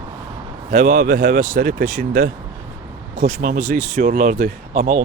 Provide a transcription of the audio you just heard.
Heva ve hevesleri peşinde koşmamızı istiyorlardı. Ama